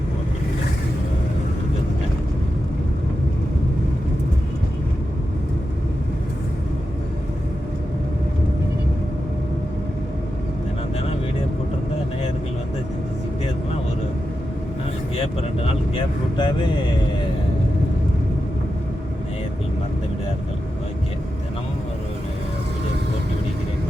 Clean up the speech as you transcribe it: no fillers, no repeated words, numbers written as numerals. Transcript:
போட்டு இருக்குதுங்க. தினம் தினம் வீடியோ போட்டிருந்தா நேயர்கள் வந்து சிந்திச்சுக்கிட்டே இருக்கலாம். ஒரு நாள் கேப், 2 நாள் கேப் விட்டாவே நேயர்கள் மறந்து விடுவார்கள். ஓகே, தினமும் ஒரு வீடியோ போட்டு விடுகிறேன்.